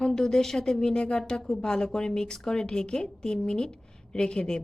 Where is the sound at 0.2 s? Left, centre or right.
Centre.